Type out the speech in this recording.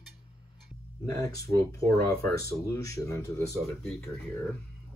Next, we'll pour off our solution into this other beaker here.